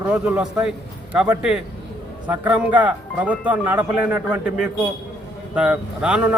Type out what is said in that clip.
రోజులు వస్తాయి. కాబట్టి సక్రమంగా ప్రభుత్వం నడపలేనటువంటి మీకు రానున్న.